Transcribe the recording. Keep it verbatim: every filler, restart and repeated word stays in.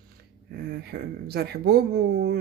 بزار حبوب.